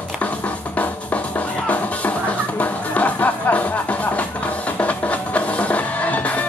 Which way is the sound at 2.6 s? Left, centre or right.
Left.